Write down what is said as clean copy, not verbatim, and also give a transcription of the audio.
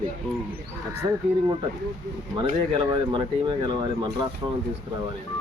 ఖచ్చితంగా ఫీలింగ్ ఉంటుంది, మనదే గెలవాలి, మన టీమే గెలవాలి, మన రాష్ట్రంలో తీసుకురావాలి అని.